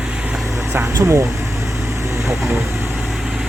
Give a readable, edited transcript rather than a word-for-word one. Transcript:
3 ชั่วโมง 6 โมง